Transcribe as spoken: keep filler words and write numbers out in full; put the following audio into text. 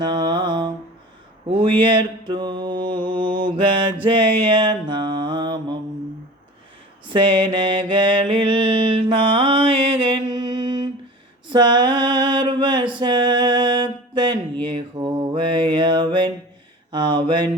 നാം ഉയർത്തുക ജയനാമം. സേനകളിൽ നായകൻ സർവശക്തൻ യഹോവയവൻ അവൻ.